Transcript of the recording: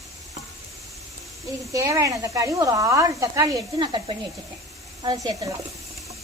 இதுக்கு தேவையான தக்காளி ஒரு 6 தக்காளி எடுத்து நான் கட் பண்ணி வச்சுருக்கேன், அதை சேர்த்துடலாம்.